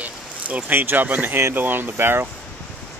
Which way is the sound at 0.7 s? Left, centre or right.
Right.